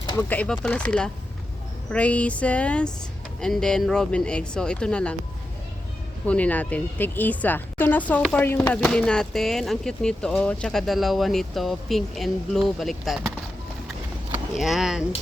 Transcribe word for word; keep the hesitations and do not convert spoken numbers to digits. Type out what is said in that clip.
Magkaiba pala sila. Raisins and then robin egg. So, ito na lang. Kunin natin. Tig isa. Ito na so far yung nabili natin. Ang cute nito, oh. Tsaka dalawa nito. Pink and blue. Baliktad. Yan.